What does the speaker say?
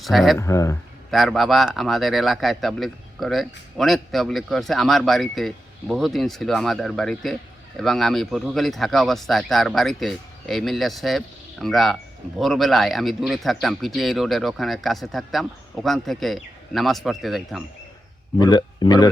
সাহেব, হ্যাঁ। তার বাবা আমাদের এলাকায় তাবলিগ করে, অনেক তাবলিগ করেছে। আমার বাড়িতে বহুদিন ছিল আমাদের বাড়িতে, এবং আমি পটুয়াখালী থাকা অবস্থায় তার বাড়িতে এই মিল্লাত সাহেব, আমরা ভোরবেলায়, আমি দূরে থাকতাম, পিটিআই রোডের ওখানে কাছে থাকতাম, ওখান থেকে নামাজ পড়তে যাইতাম। মিল্লাত।